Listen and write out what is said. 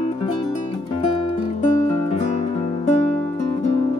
(no speech)